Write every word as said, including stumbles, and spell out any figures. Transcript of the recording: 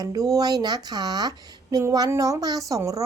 ด้วยนะคะหนึ่งวันน้องมาสองร